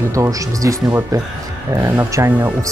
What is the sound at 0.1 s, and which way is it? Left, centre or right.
Speech, right.